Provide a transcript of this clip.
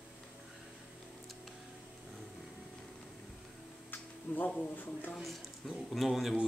Валова фонтану. Ну, оновлення вулиці.